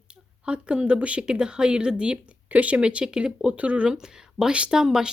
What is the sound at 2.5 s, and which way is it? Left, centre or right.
Speech, right.